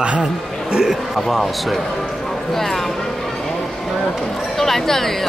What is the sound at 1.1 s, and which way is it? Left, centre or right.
Speech, centre.